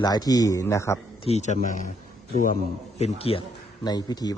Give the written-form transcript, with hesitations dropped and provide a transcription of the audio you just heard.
หลายที่นะครับที่จะมา ร่วมเป็นเกียรติในพิธี